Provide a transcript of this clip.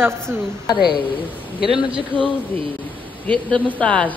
To days. Get in the jacuzzi. Get the massage.